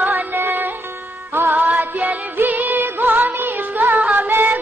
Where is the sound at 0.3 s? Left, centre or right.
Right.